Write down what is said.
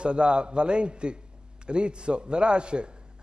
Da Valenti, Rizzo, Verace.